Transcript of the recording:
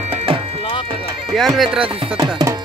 92 370۔